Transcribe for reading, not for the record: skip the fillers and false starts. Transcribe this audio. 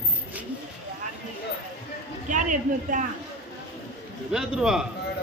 Can எடுத்துன்னு வரட்டா? எடுத்துருவா.